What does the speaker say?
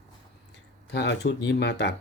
ถ้าเอาชุดนี้มาตัด